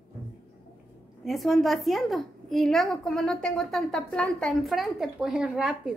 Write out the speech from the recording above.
Eso ando haciendo. Y luego, como no tengo tanta planta enfrente, pues es rápido.